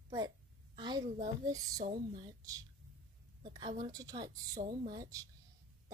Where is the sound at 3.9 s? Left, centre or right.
Centre.